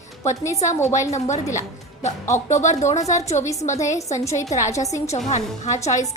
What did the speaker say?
पत्नीचा mobile number दिला. October 2024 मध्ये संशयित राजासिंग चव्हाण हा 40.